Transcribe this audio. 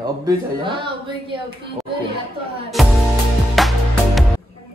अब भी चाहिए? हाँ, अभी की अभी। इधर ही हाथों हाथ।